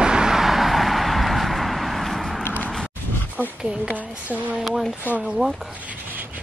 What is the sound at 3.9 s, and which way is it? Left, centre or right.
Speech, right.